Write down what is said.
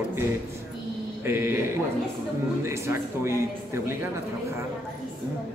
Porque exacto, y te obligan a trabajar un